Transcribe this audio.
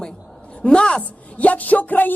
Нас, якщо країна.